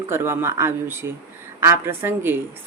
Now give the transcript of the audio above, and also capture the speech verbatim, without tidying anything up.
કરવામાં આવ્યું છે. આ પ્રસંગે.